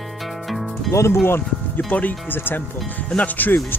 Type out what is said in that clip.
Law number one, your body is a temple. And that's true. It's